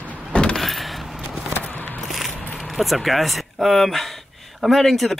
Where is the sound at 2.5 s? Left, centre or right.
Centre.